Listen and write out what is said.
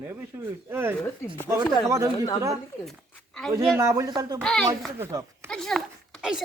এই কবে তো খাবার ধরে দিচ্ছ তোরা? ওই জন্য না বললে তাহলে তো কমাই দিতে তো সব। এই।